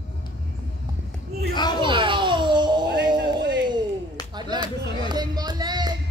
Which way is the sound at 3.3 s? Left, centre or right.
Right.